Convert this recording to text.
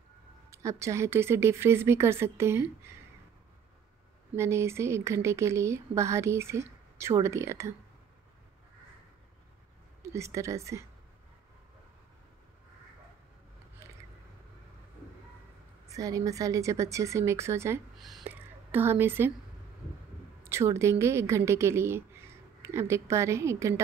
आप चाहें तो इसे डीप फ्रीज भी कर सकते हैं। मैंने इसे 1 घंटे के लिए बाहर ही इसे छोड़ दिया था। इस तरह से सारे मसाले जब अच्छे से मिक्स हो जाएं तो हम इसे छोड़ देंगे 1 घंटे के लिए। आप देख पा रहे हैं 1 घंटा।